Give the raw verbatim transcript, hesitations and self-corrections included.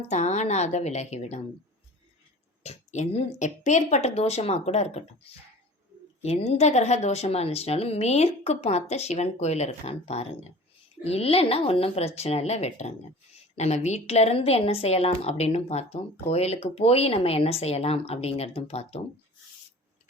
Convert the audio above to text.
தானாக விலகிவிடும். எந் எப்பேற்பட்ட தோஷமாக கூட இருக்கட்டும், எந்த கிரக தோஷமாக இருந்துச்சுனாலும் மேற்கு பார்த்த சிவன் கோயில் இருக்கான்னு பாருங்கள். இல்லைன்னா ஒன்றும் பிரச்சனை இல்லை, விட்டுருங்க. நம்ம வீட்டிலேருந்து என்ன செய்யலாம் அப்படின்னு பார்த்தோம், கோயிலுக்கு போய் நம்ம என்ன செய்யலாம் அப்படிங்கிறதும் பார்த்தோம்.